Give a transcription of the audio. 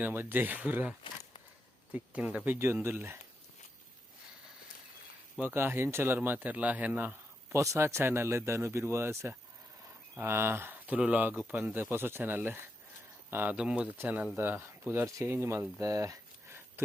ಬಜ್ಜೈ ಪೂರ ತಿಕ್ಕಿಂಡ ಪಿಜ್ಜೊಂದುಲ್ಲೆ. ಬೊಕ ಎಂಚಲರ್ ಮಾತೆರ್ಲ ಎನ್ನ ಪೊಸ ಚಾನಲ್ ಧನು ಬಿರ್ವಾಸ ತುಳು ಲಾಗ್ ಪಂದ್ ಪೊಸ ಚಾನಲ್. ದುಂಬುದ ಚಾನಲ್ದ ಪುದರ್ ಚೇಂಜ್ ಮಲ್ದೆ.